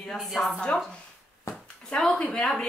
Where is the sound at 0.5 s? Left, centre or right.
Centre.